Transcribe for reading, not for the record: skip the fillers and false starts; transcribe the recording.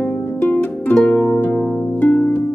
(no speech)